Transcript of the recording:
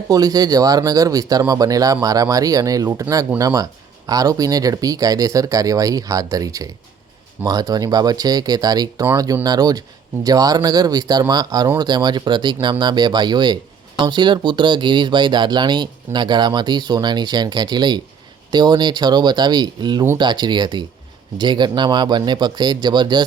પોલીસે જવાહરનગર વિસ્તારમાં બનેલા મારામારી અને લૂંટના ગુનામાં આરોપીને ઝડપી કાયદેસર કાર્યવાહી હાથ ધરી છે. મહત્વની બાબત છે કે તારીખ 3 જૂનના રોજ જવાહરનગર વિસ્તારમાં અરુણ તેમજ પ્રતીક નામના બે ભાઈઓએ કાઉન્સિલર પુત્ર ગિરીશભાઈ દાદલાણીના ગળામાંથી સોનાની ચેન ખેંચી લઈ તેઓને છરો બતાવી લૂંટ આચરી હતી. જે ઘટનામાં બંને પક્ષે જબરજસ્ત.